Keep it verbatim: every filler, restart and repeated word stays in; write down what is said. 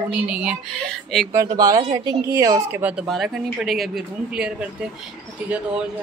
ही नहीं है। एक बार दोबारा सेटिंग की है और उसके बाद दोबारा करनी पड़ेगी। अभी रूम क्लियर करते, नतीजा तो और।